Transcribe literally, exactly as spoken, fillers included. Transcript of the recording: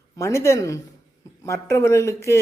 மனிதன் மற்றவர்களுக்கு.